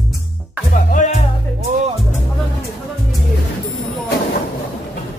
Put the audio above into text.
제발. 야, 안 돼. 안 돼. 사장님이.